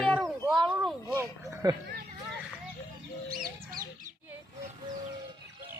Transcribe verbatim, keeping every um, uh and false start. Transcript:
યાર ઊંઘો આવો ઊંઘો.